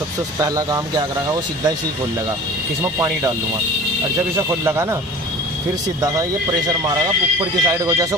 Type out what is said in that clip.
सबसे पहला काम क्या करेगा, वो सीधा इसी खोल लेगा कि इसमें पानी डाल लूँगा, और जब इसे खोल लगा ना फिर सीधा सा ये प्रेशर मारेगा ऊपर की साइड को, जैसे।